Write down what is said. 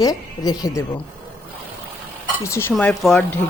রেখে দেব। কিছু সময় পর ঢেকে।